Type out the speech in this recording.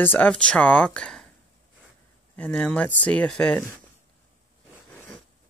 Of chalk. And then let's see if it